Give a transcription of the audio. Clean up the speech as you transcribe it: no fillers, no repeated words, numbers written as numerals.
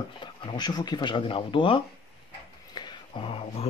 Alors نشوفوا كيفاش غادي نعوضوها. Vous